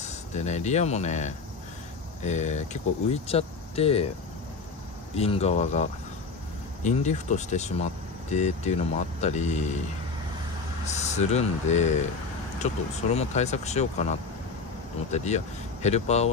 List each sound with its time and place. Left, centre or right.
0.0 s speech: centre
5.1 s speech: centre
10.9 s speech: centre
13.1 s speech: centre